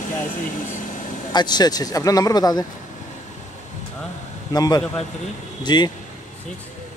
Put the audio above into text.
अच्छा, अपना नंबर बता दें। हाँ, नंबर 053 जी। 6।